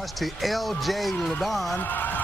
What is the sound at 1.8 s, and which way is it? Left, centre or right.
Speech, left.